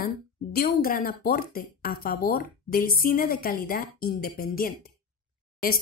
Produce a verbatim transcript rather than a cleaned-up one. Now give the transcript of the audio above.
Dio un gran aporte a favor del cine de calidad independiente.